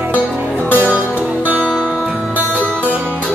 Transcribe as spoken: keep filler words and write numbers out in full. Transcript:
(no speech)